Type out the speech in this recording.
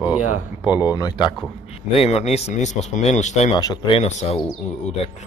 Polovno i tako. Ne, nismo spomenuli šta imaš od prenosa u deklu.